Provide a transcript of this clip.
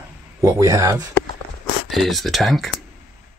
What we have is the tank.